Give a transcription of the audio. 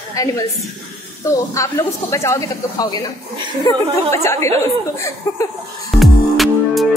Animals. तो आप लोग उसको बचाओगे तब तो खाओगे ना, तो बचाते रहो उसको।